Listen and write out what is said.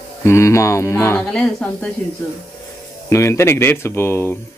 అమ్మా అమ్మా అడగలేదు, సంతోషించు. నువ్వు ఎంత గ్రేట్ సుబ్బు.